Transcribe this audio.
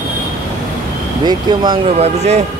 BQ mangrove भएपछि।